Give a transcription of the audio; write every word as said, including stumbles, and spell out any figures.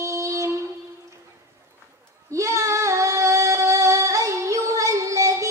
Ya.